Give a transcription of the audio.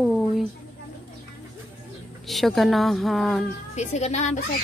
Uy. Siya ganahan. Di siya ganahan basta.